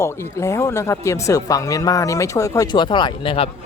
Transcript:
อกอีกแล้วนะครับ เกมเสิร์ฟฝั่งเมียนมานี่ไม่ช่วยค่อยชัวร์เท่าไหร่นะครับ